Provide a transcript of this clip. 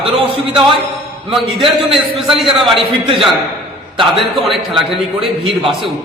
তাদেরও অসুবিধা হয় এবং ঈদের জন্য স্পেশালি যারা বাড়ি ফিরতে যান তাদেরকে অনেক ঠেলাঠেলি করে ভিড় বাসে।